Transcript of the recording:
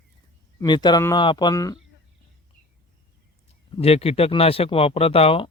मित्रांनो, आपण जे कीटकनाशक वापरत आहोत.